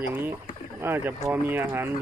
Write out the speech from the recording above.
อย่างนี้น่าจะพอมีอาหาร